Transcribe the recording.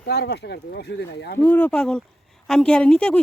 আর 5 টাকা অসুবিধা নাই। পুরো পাগল, আমি কি আর নিতে কই?